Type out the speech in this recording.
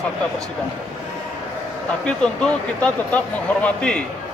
Fakta persidangan. Tapi tentu kita tetap menghormati.